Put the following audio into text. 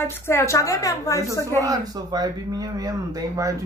Vibes que você é. O Thiago é mesmo vibe Eu sou suave, sou vibe minha mesmo, não tem vibe.